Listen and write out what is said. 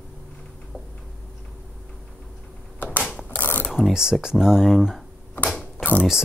26, 9, 26.